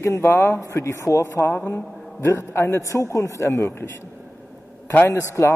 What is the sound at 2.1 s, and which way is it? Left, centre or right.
Speech, left.